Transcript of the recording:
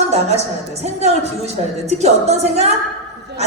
나가셔야 돼요. 생각을 비우셔야 돼요. 특히 어떤 생각?